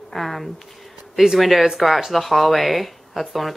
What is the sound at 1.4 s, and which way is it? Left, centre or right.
Speech, centre.